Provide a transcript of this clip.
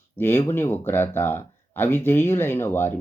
దేవుని ఉగ్రత అవిధేయులైన వారి.